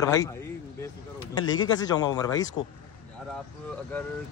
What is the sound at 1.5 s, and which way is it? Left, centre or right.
Speech, centre.